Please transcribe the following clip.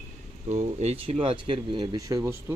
তো এই ছিল আজকের বিষয়বস্তু।